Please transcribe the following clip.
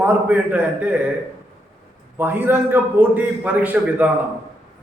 మార్పు ఏంటంటే బహిరంగ పోటీ పరీక్ష విధానం.